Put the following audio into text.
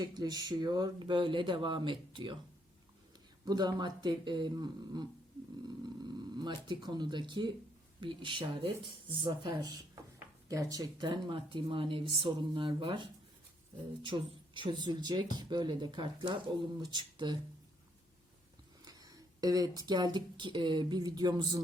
Gerçekleşiyor. Böyle devam et diyor. Bu da maddi konudaki bir işaret. Zafer. Gerçekten maddi manevi sorunlar var. Çözülecek. Böyle de kartlar olumlu çıktı. Evet, geldik bir videomuzun.